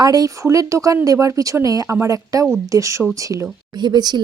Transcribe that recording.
আর এই ফুলের দোকান দেওয়ার পিছনে আমার একটা উদ্দেশ্যও ছিল। ভেবেছিলাম।